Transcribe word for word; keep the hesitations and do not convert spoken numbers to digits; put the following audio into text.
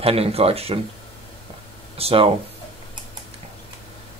Pendant collection. So.